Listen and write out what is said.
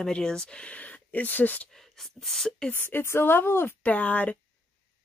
Images. It's just, it's a level of bad.